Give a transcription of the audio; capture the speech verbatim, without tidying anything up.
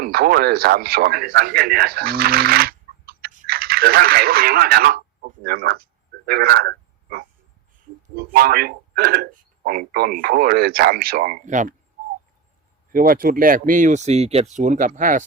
โพได้สามสอง สันเทียนเนี่ยอาจารย์ อืม เดินทางไกลว่าเป็นหยังเนาะอาจารย์เนาะ บ่เป็นหยังหรอก ได้เวลาแล้วมองอยู่ ของต้นโพได้สามสอง ครับ คือว่าชุดแรกมีอยู่สี่เจ็ดศูนย์กับห้า